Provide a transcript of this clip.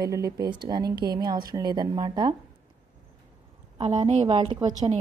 వెల్లుల్లి పేస్ట్ కానీ ఇంకేమీ అవసరం లేదనమాట. అలానే ఇవాళకి వచ్చిన.